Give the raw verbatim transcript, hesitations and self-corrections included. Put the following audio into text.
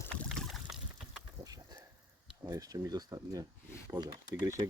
Poszedł. A jeszcze mi został. Nie, pożar. Tygrysiek.